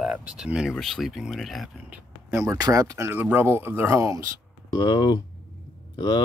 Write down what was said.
Many were sleeping when it happened and were trapped under the rubble of their homes. Hello? Hello?